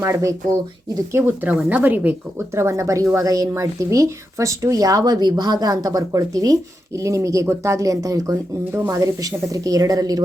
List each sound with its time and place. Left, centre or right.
0.0 s speech: right
1.4 s speech: right
2.6 s speech: right